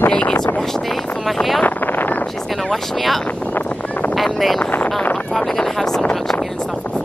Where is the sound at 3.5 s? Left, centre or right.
Left.